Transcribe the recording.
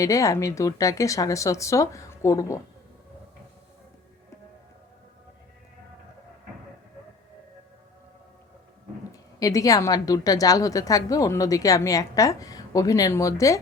নেড়ে আমি দুধটাকে 750 করব। এদিকে আমার দুধটা জাল হতে থাকবে, অন্যদিকে আমি একটা ওভেনের মধ্যে।